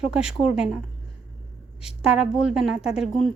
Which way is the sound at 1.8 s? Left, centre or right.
Centre.